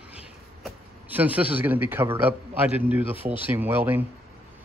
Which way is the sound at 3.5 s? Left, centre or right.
Centre.